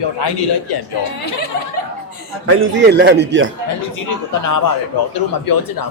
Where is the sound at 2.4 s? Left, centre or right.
Right.